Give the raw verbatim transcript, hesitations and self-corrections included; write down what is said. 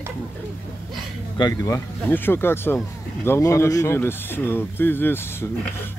Как дела? Ничего, как сам? Давно Хорошо. Не виделись. Ты здесь.